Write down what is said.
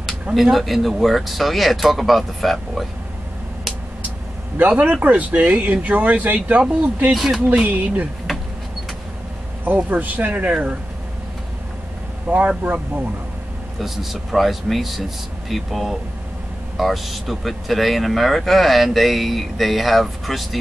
In the works. So yeah, talk about the fat boy. Governor Christie enjoys a double-digit lead over Senator Barbara Bono. Doesn't surprise me, since people are stupid today in America, and they have Christie.